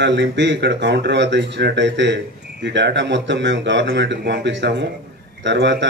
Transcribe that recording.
నింపి ఇక్కడ కౌంటర్ వద్ద ఇచ్చినట్టయితే ఈ డేటా మొత్తం మేము గవర్నమెంట్కి పంపిస్తాము. తర్వాత.